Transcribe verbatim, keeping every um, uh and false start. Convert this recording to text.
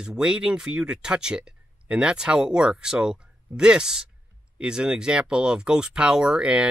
Is waiting for you to touch it, and that's how it works. So this is an example of ghost power and